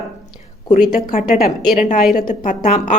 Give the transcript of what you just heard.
குறித்த கட்டடம் 2010ஆம்.